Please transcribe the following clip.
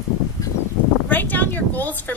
Write down your goals for